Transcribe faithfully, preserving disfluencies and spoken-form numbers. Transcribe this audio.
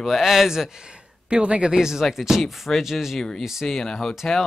As people think of these as like the cheap fridges you, you see in a hotel.